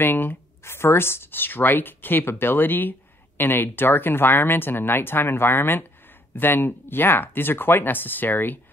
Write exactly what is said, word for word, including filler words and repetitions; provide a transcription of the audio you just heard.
First strike capability in a dark environment, in a nighttime environment, then yeah, these are quite necessary.